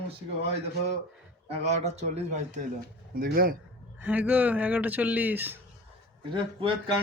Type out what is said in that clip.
ভাই দেখো 11:40 বাজতে এলো, দেখলে? হ্যাঁ গো, 11:40। এটা কুয়েত।